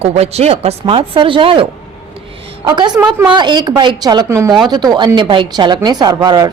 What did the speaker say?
વચ્ચે અકસ્માત સર્જાયો. અકસ્માતમાં એક બાઇક ચાલકનું મોત તો અન્ય બાઇક ચાલકને સારવાર.